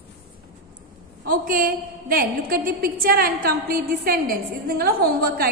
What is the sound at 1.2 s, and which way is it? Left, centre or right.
A woman's voice, right.